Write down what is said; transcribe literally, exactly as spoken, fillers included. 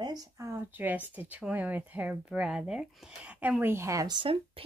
All dressed to twin with her brother. And we have some